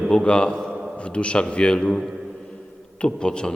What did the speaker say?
Boga w duszach wielu, to po co?